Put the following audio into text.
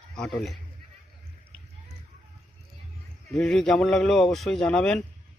আটলে। ভিডিওটি কেমন লাগলো অবশ্যই জানাবেন।